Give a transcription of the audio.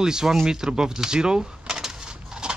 Is 1 meter above the zero.